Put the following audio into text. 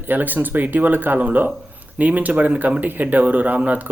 ఎలక్షన్స్పై ఇటీవల కాలంలో నియమించబడిన కమిటీ హెడ్ ఎవరు? రామ్నాథ్.